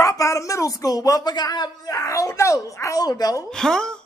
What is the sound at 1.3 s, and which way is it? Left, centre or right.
A woman's voice, left.